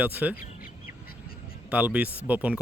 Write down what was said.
আছে, তালবীজ বপন।